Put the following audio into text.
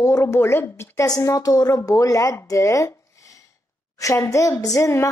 To'g'ri bo'lib, bittasi noto'g'ri bo'ladi. O'shanda biza nima?